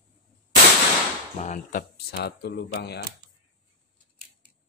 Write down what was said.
Mantap, satu lubang ya.